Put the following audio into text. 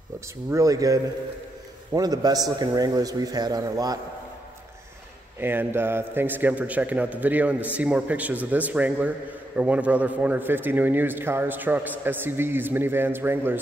Looks really good. One of the best looking Wranglers we've had on our lot. And thanks again for checking out the video, and to see more pictures of this Wrangler or one of our other 450 new and used cars, trucks, SUVs, minivans, Wranglers,